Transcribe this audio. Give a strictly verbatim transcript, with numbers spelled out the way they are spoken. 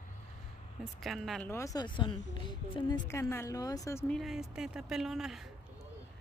Escandalosos son. Son escandalosos. Mira este, está pelona.